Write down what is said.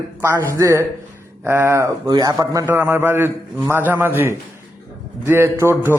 পাশ দিয়ে ওই অ্যাপার্টমেন্টের আমার বাড়ির মাঝামাঝি দিয়ে চোর।